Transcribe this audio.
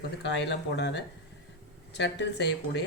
வந்து காயெல்லாம் போடாத சட்டுன்னு செய்யக்கூடிய.